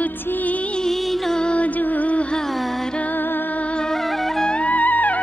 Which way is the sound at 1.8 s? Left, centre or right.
Left.